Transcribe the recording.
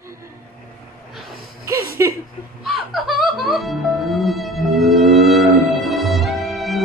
Kasi.